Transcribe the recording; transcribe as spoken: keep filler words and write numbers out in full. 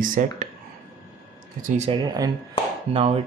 Reset. It's reset and now it.